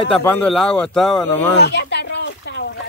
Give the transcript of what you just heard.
Tapando el agua estaba nomás. Ya está rojo estaba.